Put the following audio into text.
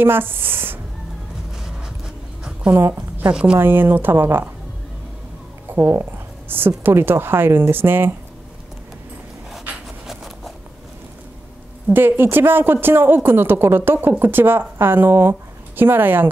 ます。この100万円の束がこうすっぽりと入るんですね。で、一番こっちの奥のところとこっちはヒマラヤン。